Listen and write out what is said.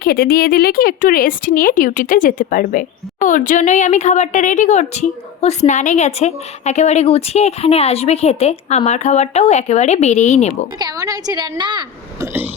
খেতে দিয়ে দিলে কি একটু রেস্ট নিয়ে ডিউটিতে যেতে পারবে। ওর জন্যই আমি খাবারটা রেডি করছি। ও স্নানে গেছে, একেবারে গুছিয়ে এখানে আসবে খেতে। আমার খাবারটাও একেবারে বেড়েই নেব। কেমন হয়েছে রান্না?